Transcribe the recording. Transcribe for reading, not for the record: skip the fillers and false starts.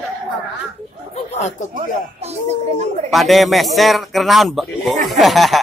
Pade meser keur naon, Bu?